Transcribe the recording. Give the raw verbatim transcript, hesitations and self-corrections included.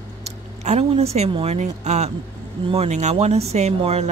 I don't wanna say morning, uh, morning. I wanna say more